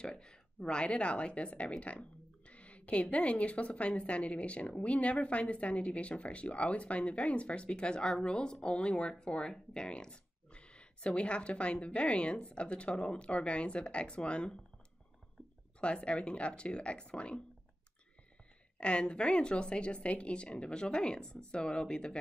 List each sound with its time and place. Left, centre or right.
0.0 s speech: centre
15.8 s speech: left
18.8 s speech: left